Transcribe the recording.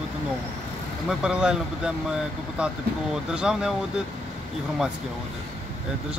Нову. Ми паралельно будемо клопотати про державний аудит і громадський аудит.